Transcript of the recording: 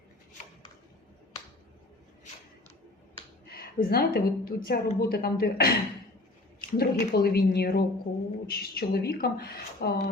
Ви знаєте, от ця робота там, де в другій половині року з чоловіком.